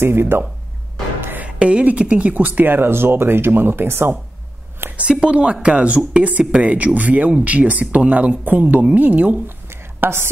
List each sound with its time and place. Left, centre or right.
0.0 s speech: right
1.4 s speech: right
4.9 s speech: centre
9.7 s a sound: right